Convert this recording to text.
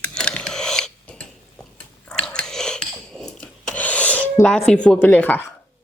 ราดซีฟู้ดไปเลยค่ะ